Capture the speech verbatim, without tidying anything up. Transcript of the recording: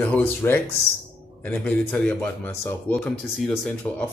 Your host Rex, and I'm here to tell you about myself. Welcome to Cedar Central.